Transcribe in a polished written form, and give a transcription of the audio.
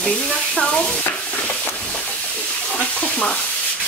Weniger Schaum. Ach, guck mal.